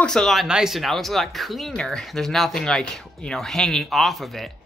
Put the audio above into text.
Looks a lot nicer now. It looks a lot cleaner. There's nothing like, you know, hanging off of it.